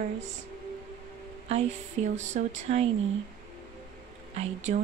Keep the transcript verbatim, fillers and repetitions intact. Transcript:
I feel so tiny. I don't.